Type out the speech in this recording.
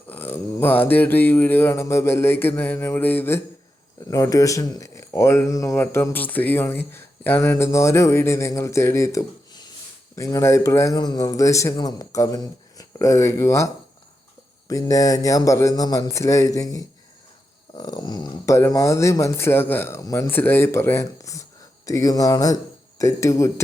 ആദ്യമായിട്ട് ഈ വീഡിയോ കാണുമ്പോൾ bell icon enable ചെയ്ത് notification all button press ചെയ്യുകയാണെങ്കിൽ ഞാൻ ഇടുന്ന ഓരോ വീഡിയോ നിങ്ങൾ തേടിയെത്തും. നിങ്ങളുടെ അഭിപ്രായങ്ങളും നിർദ്ദേശങ്ങളും കമൻറ്റ് അറിയിക്കുക. പിന്നെ ഞാൻ പറയുന്നത് മനസ്സിലായില്ലെങ്കിൽ പരമാവധി മനസ്സിലായി പറയാൻ ശ്രമിക്കുന്നതാണ്. തെറ്റ് കുറ്റം.